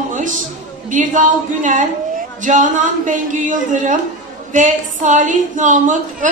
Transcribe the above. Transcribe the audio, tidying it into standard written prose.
Birdal Günel, Canan Bengü Yıldırım ve Salih Namık.